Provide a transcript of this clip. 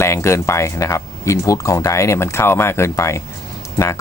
แรงเกินไปนะครับ Input ของไดเนี่ยมันเข้ามากเกินไป นะ